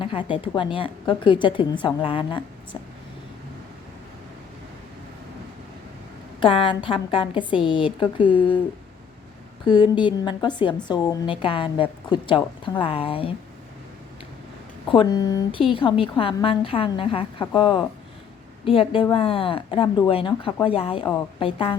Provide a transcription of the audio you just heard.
นะคะ แต่ทุกวันนี้ก็คือจะถึง2 ล้านละ การทำการเกษตรก็คือ พื้นดินมันก็เสื่อมโทรมในการแบบขุดเจาะทั้งหลาย คนที่เขามีความมั่งคั่งนะคะ เขาก็ เรียกได้ว่าร่ำรวยเนาะเขาก็ย้ายออกไปตั้ง